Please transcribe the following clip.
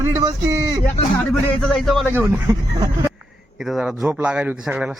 नीट बस की. एका गाडीमध्ये यायचं जायचं मला घेऊन. इथं जरा झोप लागायली होती सगळ्याला.